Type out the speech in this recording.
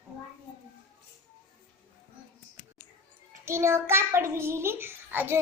तिनं कापड भिजवली अजून.